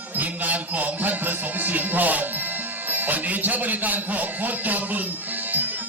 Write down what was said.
ทีมงานของท่านประสงค์เสียงทอง วันนี้ใช้บริการของโค้ชจอมบึง